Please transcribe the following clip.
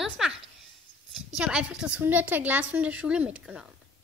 Das macht. Ich habe einfach das 100er Glas von der Schule mitgenommen.